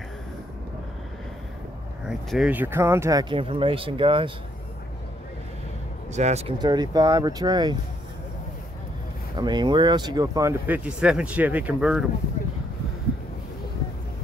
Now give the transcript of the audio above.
Right there's your contact information, guys. He's asking 35 or trade. I mean, where else you gonna find a 57 Chevy convertible?